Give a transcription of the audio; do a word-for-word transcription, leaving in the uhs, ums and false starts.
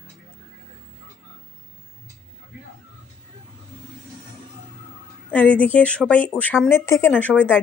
আর এদিকে সবাই সামনের থেকে না সবাই দাঁড়িয়ে।